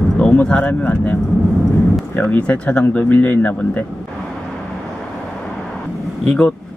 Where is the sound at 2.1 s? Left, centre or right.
Centre.